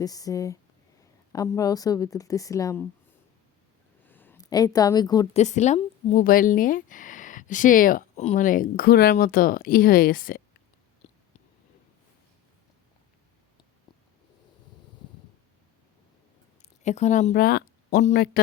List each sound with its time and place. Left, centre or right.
0.0 s a woman's voice: centre
4.0 s a woman's voice: centre
5.4 s speech: left
16.8 s speech: left